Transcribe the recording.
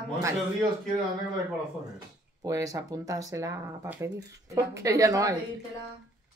Monse Ríos quiere la negra de corazones. Pues apúntasela para pedir, porque ya no hay. Pedírtela.